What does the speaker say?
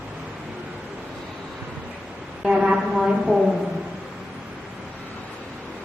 รัตน์น้อยคง